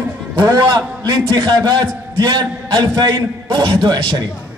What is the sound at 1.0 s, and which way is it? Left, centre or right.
A man's voice, right.